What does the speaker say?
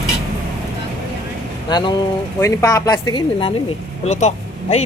Nanung, o, ini pa plastic ini, nanu ini? Pulutok. Ay,